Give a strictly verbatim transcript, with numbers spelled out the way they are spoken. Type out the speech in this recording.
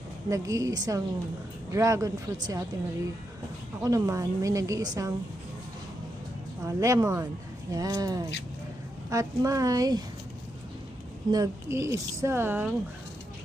Nag-iisang dragon fruit si Ate Marie. Ako naman, may nag-iisang uh, lemon. Yan. At may nag-iisang.